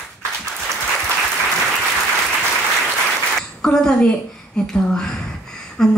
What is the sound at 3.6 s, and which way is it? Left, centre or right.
A woman's voice, centre.